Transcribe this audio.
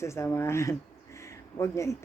Sasamahan. Huwag niyo.